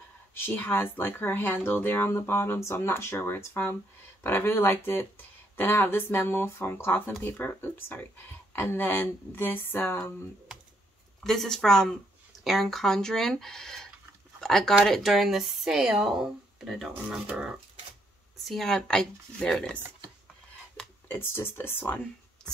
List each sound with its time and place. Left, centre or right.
0.3 s speech: left
11.2 s speech: centre
17.3 s speech: centre
18.4 s speech: centre
20.8 s a sound: centre
21.1 s speech: left